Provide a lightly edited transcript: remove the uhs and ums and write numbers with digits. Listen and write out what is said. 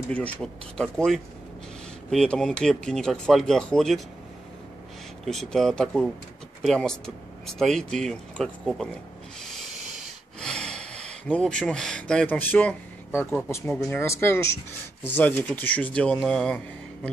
Берешь вот такой. При этом он крепкий, не как фольга ходит. То есть это такой прямо стоит и как вкопанный. Ну, в общем, на этом все. Про корпус много не расскажешь. Сзади тут еще сделано.